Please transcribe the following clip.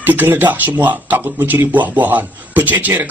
Digeledah semua, takut mencuri buah-buahan. Berjejer.